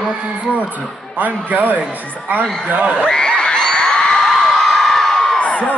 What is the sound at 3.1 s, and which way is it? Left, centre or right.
Crowd, left.